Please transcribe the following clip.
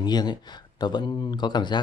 Nghiêng ấy, nó vẫn có cảm giác.